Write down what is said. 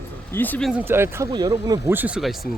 20인승차를 타고 여러분을 모실 수가 있습니다.